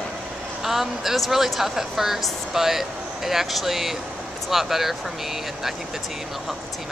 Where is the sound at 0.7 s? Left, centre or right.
Centre.